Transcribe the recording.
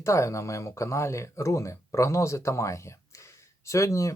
Вітаю на моєму каналі Руни, прогнози та магія. Сьогодні